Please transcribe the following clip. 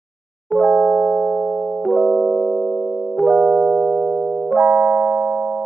(no speech)